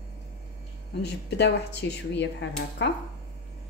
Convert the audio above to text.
نجبدها واحد شي شوية بحال هكا.